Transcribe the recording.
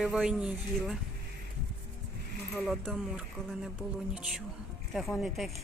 Війні їли. Голодомор, коли не було нічого. Так вони такі.